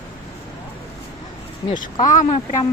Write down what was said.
Мішками прям.